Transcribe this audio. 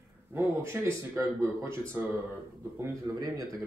Ну, вообще, если как бы хочется дополнительно времени отыграть,